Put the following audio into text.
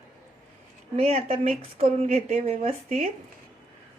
मी आता मिक्स करून घेते व्यवस्थित.